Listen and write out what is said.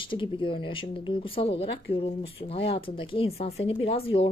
Gibi görünüyor. Şimdi duygusal olarak yorulmuşsun. Hayatındaki insan seni biraz yormuş.